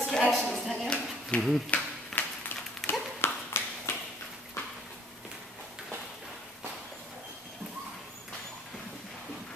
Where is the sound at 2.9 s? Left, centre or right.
Left.